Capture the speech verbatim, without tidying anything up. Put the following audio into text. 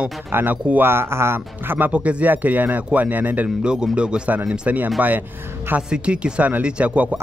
Anakuwa ha, mapokezi yake yanakuwa ni anaenda ni mdogo mdogo sana. Ni msanii ambaye hasikiki sana licha ya kuwa.